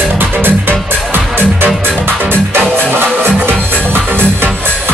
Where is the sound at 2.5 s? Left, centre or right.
Right.